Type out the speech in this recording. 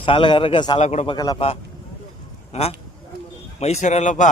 ಸಾಲಗಾರರಿಗೆ ಸಾಲ ಕೊಡ್ಬೇಕಲ್ಲಪ್ಪ. ಹಾಂ, ಮೈಸೂರಲ್ಲಪ್ಪ.